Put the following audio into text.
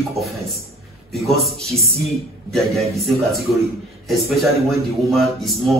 Offense because she see that they are in the same category, especially when the woman is more.